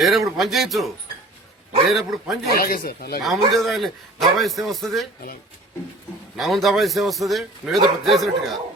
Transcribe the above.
లేనప్పుడు పని చేయించు, లేనప్పుడు పని చేయించు. నా ముందే దాన్ని దబాయిస్తే వస్తుంది, నా ముందు దబాయిస్తే వస్తుంది. నువ్వేదో చేసినట్టుగా.